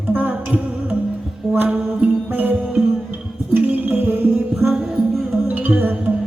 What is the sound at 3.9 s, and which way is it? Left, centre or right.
Music, right.